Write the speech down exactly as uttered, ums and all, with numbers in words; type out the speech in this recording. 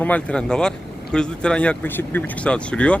Normal tren de var. Hızlı tren yaklaşık bir buçuk saat sürüyor.